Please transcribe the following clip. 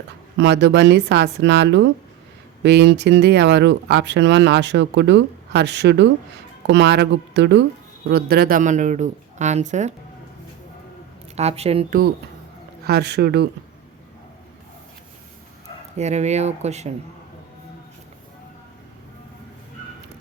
మధుబని శాసనాలు వేయించింది ఎవరు? ఆప్షన్ 1 అశోకుడు, హర్షుడు, కుమారగుప్తుడు, రుద్రదమనుడు. Answer option 2 హర్షుడు. 20వ క్వశ్చన్.